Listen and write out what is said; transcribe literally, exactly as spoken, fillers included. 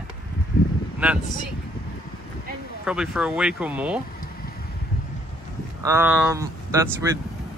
And that's probably for a week or more. Um, that's with